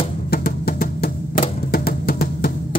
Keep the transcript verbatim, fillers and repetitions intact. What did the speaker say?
(no speech)